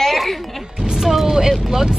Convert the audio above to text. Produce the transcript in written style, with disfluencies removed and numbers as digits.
So it looks